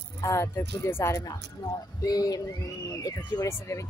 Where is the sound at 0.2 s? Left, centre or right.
Left.